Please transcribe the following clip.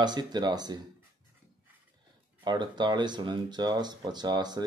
83 48 49 50।